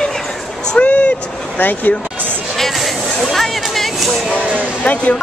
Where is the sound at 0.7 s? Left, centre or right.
Left.